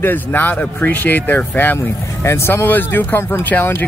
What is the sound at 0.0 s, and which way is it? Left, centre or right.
Speech, left.